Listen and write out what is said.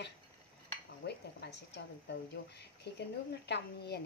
Còn huyết thì các bạn sẽ cho từ từ vô. Khi cái nước nó trong như vậy.